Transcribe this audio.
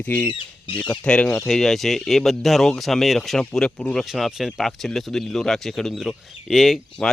જે કથ્થાઈ રંગના થઈ જાય છે, એ બધા રોગ સામે રક્ષણ, પૂરેપૂરું રક્ષણ આપશે અને પાક છેલ્લે સુધી લીલો રાખશે ખેડૂત મિત્રો. એ.